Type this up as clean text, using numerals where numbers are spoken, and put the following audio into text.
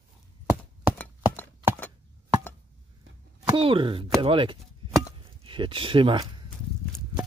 Kurde, Bolek się trzyma.